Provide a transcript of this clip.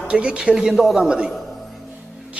Makkaga kelgindi odam eding.